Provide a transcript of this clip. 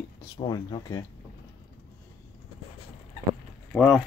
This morning, okay. Well,